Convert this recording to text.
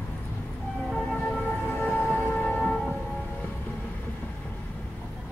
(no speech)